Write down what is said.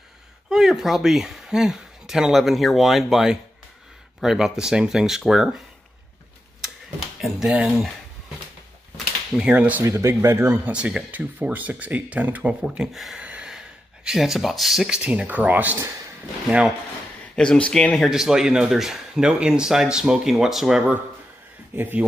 Oh, you're probably 10, 11 here wide by probably about the same thing square. And then from here, and this will be the big bedroom. Let's see, you got 2, 4, 6, 8, 10, 12, 14. Actually, that's about 16 across. Now, as I'm scanning here, just to let you know, there's no inside smoking whatsoever. If you